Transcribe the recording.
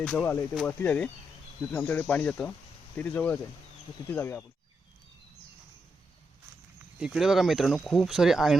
जवळ आलं, इथे वरती जाते, जिथून आमच्याकडे पाणी जातं, तिथे जवळच आहे, तर तिथे जाऊया आपण. इकडे बघा मित्रांनो, खूप सारे आयना.